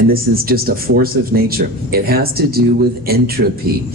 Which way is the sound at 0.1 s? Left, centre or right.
Right.